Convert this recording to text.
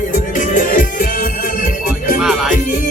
พอจากมาหลาย